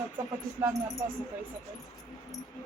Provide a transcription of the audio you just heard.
चपातीच लागणार का सकाळी सकाळी.